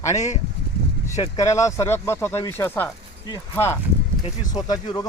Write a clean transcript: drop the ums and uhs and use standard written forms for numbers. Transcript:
आणि शेतकऱ्याला सर्वात महत्त्वाचा विषय असा की हा याची स्वतःची रोग.